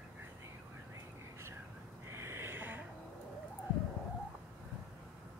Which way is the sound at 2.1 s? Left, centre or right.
Right.